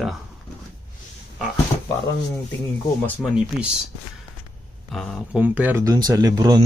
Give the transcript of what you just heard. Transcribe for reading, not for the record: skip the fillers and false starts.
Parang tingin ko mas manipis. Compare dun sa LeBron.